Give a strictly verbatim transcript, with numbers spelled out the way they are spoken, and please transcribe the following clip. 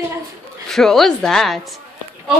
What was that? Oh.